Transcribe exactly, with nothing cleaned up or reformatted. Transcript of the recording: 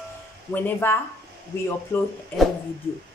whenever we upload any video.